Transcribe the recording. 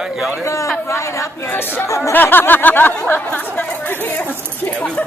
Y'all did? Right up here. Yeah, we.